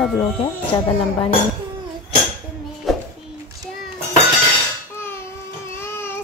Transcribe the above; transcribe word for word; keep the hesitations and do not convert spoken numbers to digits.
Blog है, ज़्यादा लंबा नहीं।